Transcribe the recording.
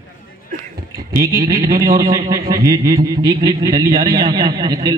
एक एक रेड दोनों ओर से, ये एक रेड डली जा रही है यहाँ, एक।